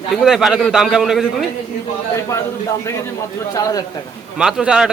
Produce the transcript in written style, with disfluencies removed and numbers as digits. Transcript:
টিঙ্কুদা, এই পায়রা দুটোর দাম কেমন রেখেছো তুমি? এই পায়রা দুটোর দাম রেখেছি মাত্র 4000 টাকা। মাত্র 4000।